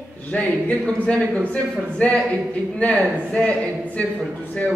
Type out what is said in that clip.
جيد. قلت لكم زميلكم 0 زائد 2 زائد 0 تساوي.